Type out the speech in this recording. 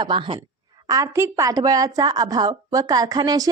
आवाहन. आर्थिक पाठबळाचा अभाव व कारखान्याशी.